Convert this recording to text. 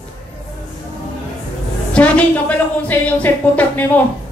Chody, kabalo kung sa iyong set putok nimo.